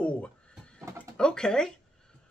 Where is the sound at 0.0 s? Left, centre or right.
Left.